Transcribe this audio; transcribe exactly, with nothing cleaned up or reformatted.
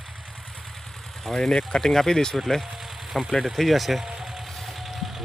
હવે એને એક કટિંગ આપી દઈશું એટલે કમ્પ્લીટ થઈ જશે.